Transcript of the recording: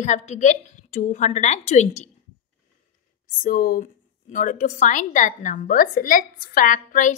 Have to get 220. So in order to find that numbers, let's factorize.